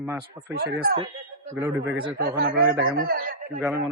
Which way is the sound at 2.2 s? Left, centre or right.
Right.